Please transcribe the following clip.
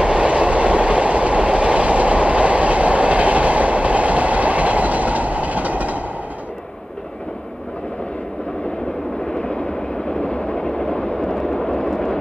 (no speech)